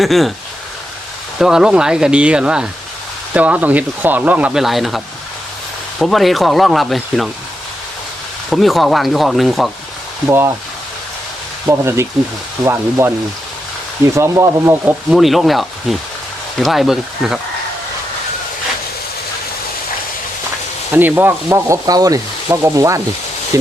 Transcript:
แต่ว่าก็ลงหลายก็ดีกันว่า แต่ว่าเราต้องเฮ็ดคอกรองรับหลายๆนะครับ ผมบ่ได้เฮ็ดคอกรองรับเลยพี่น้อง ผมมีคอกว่างอยู่คอกหนึ่ง คอกบ่อพลาสติกว่างอยู่บ่อหนึ่ง อีกสองบ่อผมเอากบหมู่นี่ลงแล้ว นี่ สิพาให้เบิ่งนะครับ อันนี้บ่อกบเก่านี่ บ่อกบหมู่บ้านนี่